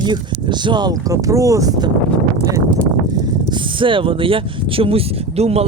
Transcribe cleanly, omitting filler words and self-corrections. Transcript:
Їх жалко просто. Гляньте. Все воно. Я чомусь думала.